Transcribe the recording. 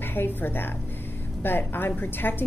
Pay for that. But I'm protecting.